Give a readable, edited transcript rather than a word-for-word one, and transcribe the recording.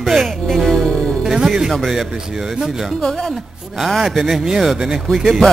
Decí el nombre y apellido, decilo. No tengo ganas. Ah, tenés miedo, tenés quickie. ¿Qué pasa?